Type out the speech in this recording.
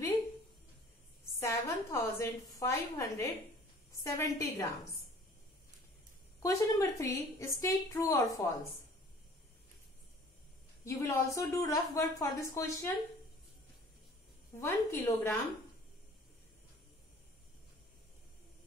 Be 7570 grams. Question number 3, state true or false. You will also do rough work for this question. 1 kilogram.